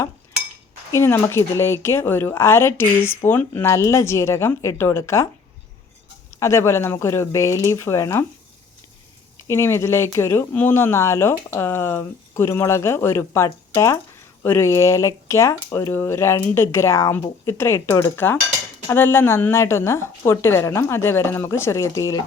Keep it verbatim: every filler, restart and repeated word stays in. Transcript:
ഇനി നമുക്കിതിലേക്ക് ഒരു അര ടീസ്പൂൺ നല്ല ജീരകം ഇട്ട് കൊടുക്കാം. അതേപോലെ നമുക്കൊരു ബേ ലീഫ് വേണം. ഇനിയും ഇതിലേക്കൊരു മൂന്നോ നാലോ കുരുമുളക്, ഒരു പട്ട, ഒരു ഏലക്ക, ഒരു രണ്ട് ഗ്രാമ്പു ഇത്ര ഇട്ട് കൊടുക്കാം. അതെല്ലാം നന്നായിട്ടൊന്ന് പൊട്ടി വരണം. അതേവരെ നമുക്ക് ചെറിയ തീയിലിട്ട്.